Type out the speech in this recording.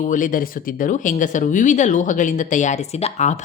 ಓಲೆ ಧರಿಸುತ್ತಿದ್ದರು. ಹೆಂಗಸರು ವಿವಿಧ ಲೋಹಗಳಿಂದ ತಯಾರಿಸಿದ.